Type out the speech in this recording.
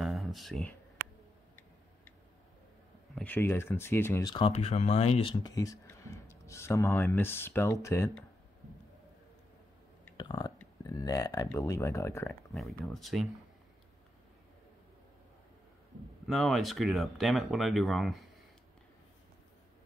Let's see. Make sure you guys can see it. You can just copy from mine just in case somehow I misspelt it. .net. I believe I got it correct. There we go. Let's see. No, I screwed it up. Damn it, what did I do wrong?